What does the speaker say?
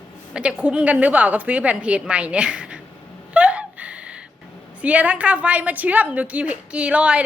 มันจะคุ้มกันหรือเปล่ากับซื้อแผ่นเพจใหม่เนี่ย เสียทั้งค่าไฟมาเชื่อมอยู่กี่ร้อย